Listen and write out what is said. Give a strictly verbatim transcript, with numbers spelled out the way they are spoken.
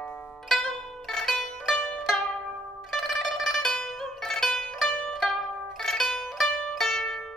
(no speech)